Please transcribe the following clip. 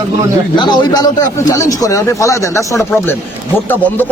না না, ওই ব্যালটে আপনি চ্যালেঞ্জ করেন, আপনি ফালাই দেন, that's not a problem. ভোটটা বন্ধ।